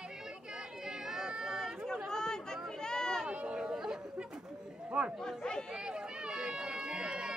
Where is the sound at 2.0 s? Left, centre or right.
Centre.